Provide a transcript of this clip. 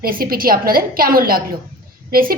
রেসিপিটি আপনাদের কেমন লাগলো। রেসিপি।